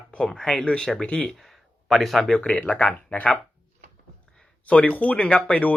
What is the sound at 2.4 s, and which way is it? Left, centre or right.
Speech, centre.